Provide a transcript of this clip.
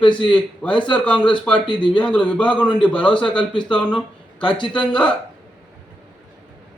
చెప్పేసి వైఎస్ఆర్ కాంగ్రెస్ పార్టీ దివ్యాంగుల విభాగం నుండి భరోసా కల్పిస్తా ఉన్నాం. ఖచ్చితంగా.